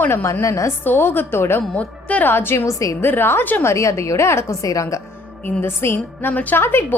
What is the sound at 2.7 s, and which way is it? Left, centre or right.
Speech, left.